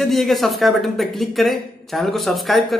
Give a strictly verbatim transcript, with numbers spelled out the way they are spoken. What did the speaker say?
दिए गए subscribe button पर क्लिक करें, चैनल को सब्सक्राइब करें।